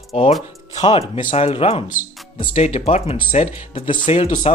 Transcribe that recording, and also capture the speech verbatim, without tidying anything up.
or THAAD missile rounds. The State Department said that the sale to South